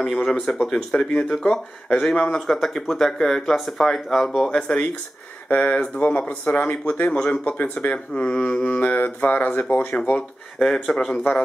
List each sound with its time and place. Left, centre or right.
0.0 s speech: centre
4.5 s speech: centre
10.6 s speech: centre